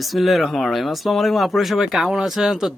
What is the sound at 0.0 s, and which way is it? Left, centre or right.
Speech, centre.